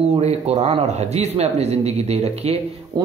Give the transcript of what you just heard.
पूरे कुरान और हदीस में अपनी ज़िंदगी दे रखी है।